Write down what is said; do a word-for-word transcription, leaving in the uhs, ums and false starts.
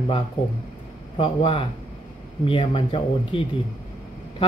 วาคม เพราะว่า เมียมันจะโอนที่ดิน ถ้า